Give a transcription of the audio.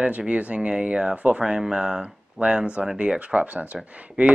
Advantage of using a full-frame lens on a DX crop sensor. You're